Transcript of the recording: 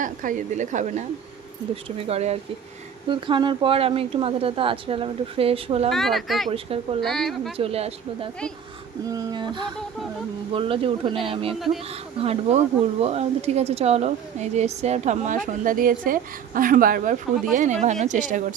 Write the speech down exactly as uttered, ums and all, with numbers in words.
খাইয়ে দিলে খাবে না, দুষ্টুমি করে আর কি। দুধ খাওয়ানোর পর আমি একটু মাথা টাথা আঁচড়ালাম, একটু ফ্রেশ হলাম, ঘরটা পরিষ্কার করলাম। আমি চলে আসলো দেখো, বললো যে উঠোনে আমি একটু হাঁটবো ঘুরবো। আমি তো ঠিক আছে চলো। এই যে এসছে, আর ঠাম্মা সন্ধ্যা দিয়েছে আর বারবার ফু দিয়ে নেভানোর চেষ্টা করছে।